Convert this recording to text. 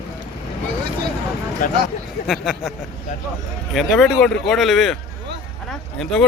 ఎంత పెట్టుకోండి కోడలు ఇవి? ఎంత?